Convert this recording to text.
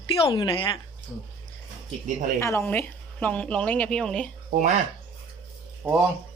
พี่องค์อยู่ไหนอะ จิกดินทะเล อ่ะลองดิลองเล่นกับพี่องค์ดิ โอ่งมา โอ่ง